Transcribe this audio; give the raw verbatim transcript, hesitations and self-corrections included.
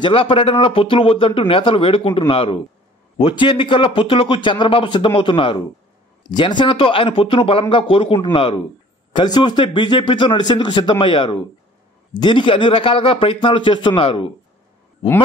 జిల్లా పర్యటనలో పొత్తులు వద్దంటూ నేతలు వేడుకుంటున్నారు. వచ్చే ఎన్నికల్లో పొత్తులకు చంద్రబాబు సిద్ధమవుతున్నారు. జనసేనతో ఆయన పొత్తును బలంగా కోరుకుంటున్నారు. కలిసి వస్తే బీజేపీతో నడిచేందుకు సిద్ధమయ్యారు. దీనికి అన్ని రకాలుగా ప్రయత్నాలు చేస్తున్నారు. ఉమ్మడి.